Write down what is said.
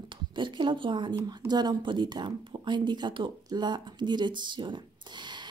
Perché la tua anima già da un po' di tempo ha indicato la direzione.